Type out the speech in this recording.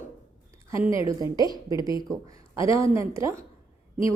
12 ಗಂಟೆ ಬಿಡಬೇಕು. ಅದಾದ ನಂತರ ನೀವು.